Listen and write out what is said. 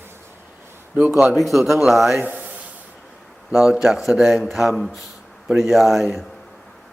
ดูก่อนภิกษุทั้งหลาย เราจักแสดงธรรมปริยาย